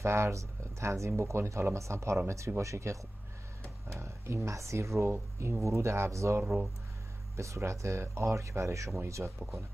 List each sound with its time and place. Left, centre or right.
0.0 s speech: right
3.9 s speech: right
6.4 s speech: centre
7.3 s speech: right